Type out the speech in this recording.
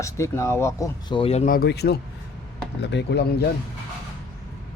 Plastic na hawak ko. So yan mga gawiks, no. Ilagay ko lang dyan.